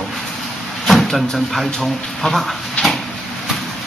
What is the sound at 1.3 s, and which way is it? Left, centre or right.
Speech, centre.